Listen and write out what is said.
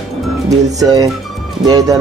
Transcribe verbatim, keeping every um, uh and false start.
दिल से दे।